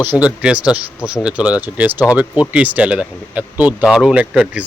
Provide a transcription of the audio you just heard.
প্রসঙ্গে ড্রেসটা প্রসঙ্গে চলে যাচ্ছে। ড্রেসটা হবে কোটি স্টাইলে, দেখেন এত দারুণ একটা।